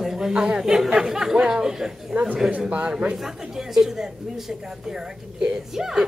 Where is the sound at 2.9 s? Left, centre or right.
Right.